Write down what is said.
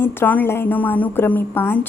ત્રણ લાઇનોમાં અનુક્રમે 5.